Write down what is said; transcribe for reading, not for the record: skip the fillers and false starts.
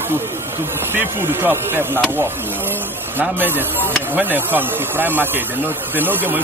To see food chop sef na work. Na make dem, when dem come to Prime Market, they no get money.